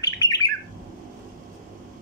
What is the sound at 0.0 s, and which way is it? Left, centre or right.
Bird, centre.